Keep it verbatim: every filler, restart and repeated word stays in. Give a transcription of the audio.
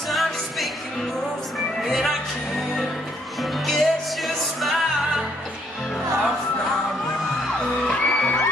Time you speak, you move me, and I can't get your smile off my mind.